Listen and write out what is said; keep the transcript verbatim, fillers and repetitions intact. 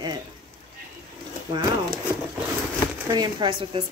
It. Wow. Pretty impressed with this.